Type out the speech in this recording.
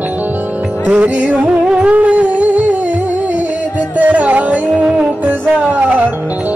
तेरी उम्मीद तेरा इंतजार।